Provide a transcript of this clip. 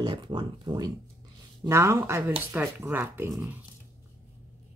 Left 1 point. Now I will start graphing.